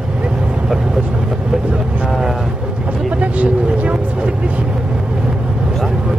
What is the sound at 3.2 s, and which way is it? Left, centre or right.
Speech, right.